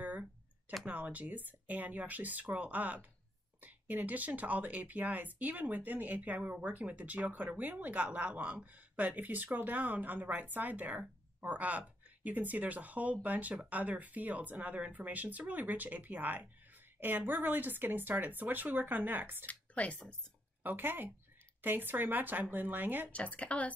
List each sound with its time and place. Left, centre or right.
0.0 s a sound: right
0.8 s speech: right
19.4 s speech: left
20.6 s speech: right
23.1 s speech: left